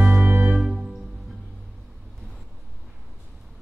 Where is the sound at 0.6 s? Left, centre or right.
Centre.